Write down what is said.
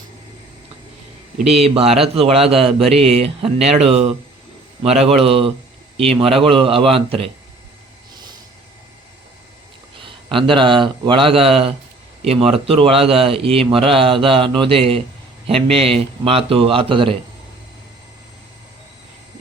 ಇಡೀ ಭಾರತದ ಒಳಗೆ ಬರೀ 12 ಮರಗಳು ಈ ಮರಗಳು ಅವ ಅಂತ್ರಿ. ಅಂದ್ರ ಒಳಗ ಈ ಮರ್ತೂರ್ ಒಳಗ ಈ ಮರ ಅದ ಅನ್ನೋದೇ ಹೆಮ್ಮೆ ಮಾತು ಆತದ್ರಿ.